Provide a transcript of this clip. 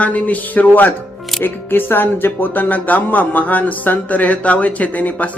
કહાનીની શરૂઆત એક કિસાન જે પોતાના ગામમાં મહાન સંત રહેતા હોય છે તેની પાસે.